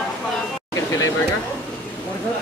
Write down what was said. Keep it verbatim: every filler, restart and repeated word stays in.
Chicken fillet burger.